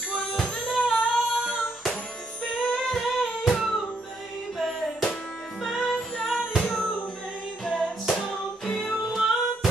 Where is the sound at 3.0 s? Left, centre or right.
Centre.